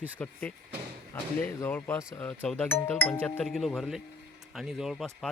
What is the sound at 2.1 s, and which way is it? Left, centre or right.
Speech, left.